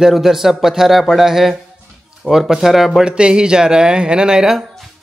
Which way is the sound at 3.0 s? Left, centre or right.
Right.